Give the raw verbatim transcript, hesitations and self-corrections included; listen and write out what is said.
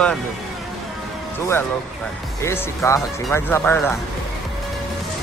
Tu é louco, cara. Esse carro aqui vai desabardar.